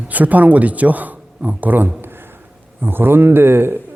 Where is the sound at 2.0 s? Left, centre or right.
Right.